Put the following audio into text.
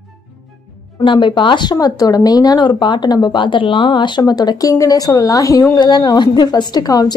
நம்ம இப்போ ஆசிரமத்தோட மெயினான ஒரு பாட்டை நம்ம பார்த்துடலாம். ஆசிரமத்தோட கிங்குன்னே சொல்லலாம். இவங்க தான் நான் வந்து ஃபஸ்ட்டு காமிச்சு.